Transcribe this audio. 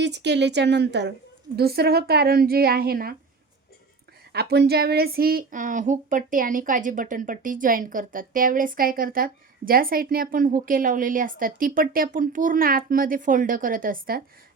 Stitch केल्याच्या नंतर दुसरं कारण जे आहे ना, आपण ज्यावेळेस ही हुक पट्टी आणि काजी बटन पट्टी जॉईन करतात त्यावेळेस काय करतात, ज्या साईडने आपण हुके लावलेली असतात ती पट्टी आपण पूर्ण आतमध्ये फोल्ड करत असतात.